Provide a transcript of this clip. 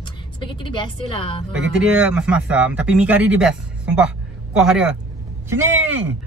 Spaghetti dia biasa lah. Spaghetti dia masam-masam, tapi mi kari dia best. Sumpah. Kuah dia. Sini.